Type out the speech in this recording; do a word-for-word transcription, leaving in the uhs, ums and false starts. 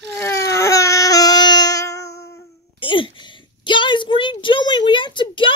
Guys, what are you doing? We have to go!